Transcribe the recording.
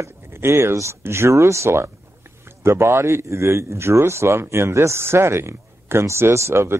Is Jerusalem. The body, the Jerusalem in this setting consists of the